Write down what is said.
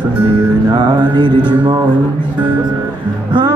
For me when I needed you most.